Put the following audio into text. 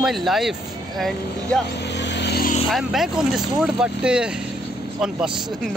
My life, and yeah, I'm back on this road, but on bus.